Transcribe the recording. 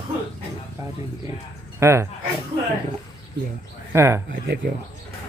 Haa.